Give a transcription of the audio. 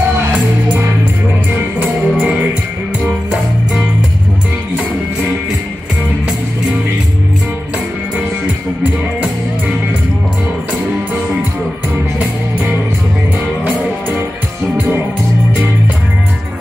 Rastafari.